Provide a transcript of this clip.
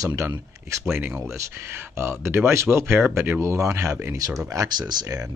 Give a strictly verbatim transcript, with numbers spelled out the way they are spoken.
I'm done explaining all this. Uh, the device will pair, but it will not have any sort of access. And